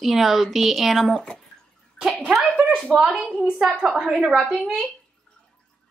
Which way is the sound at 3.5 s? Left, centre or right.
Centre.